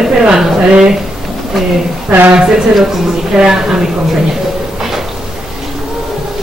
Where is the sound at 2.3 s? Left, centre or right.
Centre.